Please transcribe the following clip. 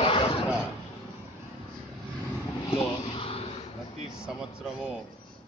యాత్రలో ప్రతి సంవత్సరము.